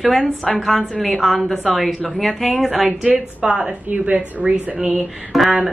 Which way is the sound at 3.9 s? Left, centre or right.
Right.